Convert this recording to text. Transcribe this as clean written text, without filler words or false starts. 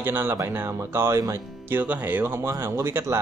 Cho nên là bạn nào mà coi mà chưa có hiểu, không có biết cách làm.